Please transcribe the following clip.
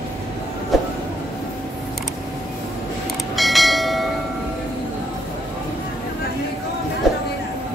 (no speech)